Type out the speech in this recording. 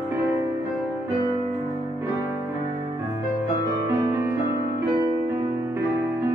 (no speech)